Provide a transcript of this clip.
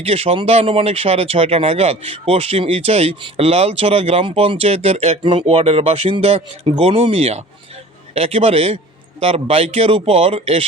সন্ধ্যা আনুমানিক 6:30 নাগাদ পশ্চিম ইচাই লালছড়া গ্রাম পঞ্চায়েতের ১ নং ওয়ার্ডের বাসিন্দা গনু মিয়া একেবারে তার বাইকের উপর এসে।